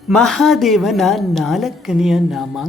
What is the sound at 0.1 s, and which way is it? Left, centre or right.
A woman's voice, centre.